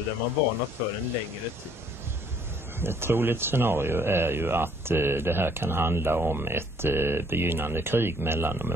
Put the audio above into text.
Där man varnat för en längre tid. Ett troligt scenario är ju att det här kan handla om ett begynnande krig mellan de